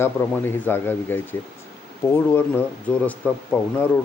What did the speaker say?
त्याप्रमाणे ही जागा विकायची आहे. पौडवरनं जो रस्ता पवना रोड.